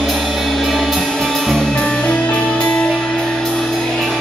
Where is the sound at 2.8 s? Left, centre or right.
Centre.